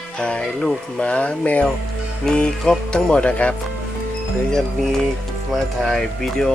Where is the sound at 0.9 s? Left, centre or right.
Centre.